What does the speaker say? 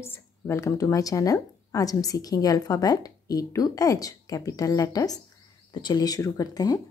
Welcome to my channel. आज हम सीखेंगे alphabet A to H capital letters. तो चलिए शुरू करते हैं।